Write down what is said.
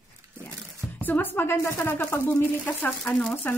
Yan. So, mas maganda talaga pag bumili ka sa, ano, sa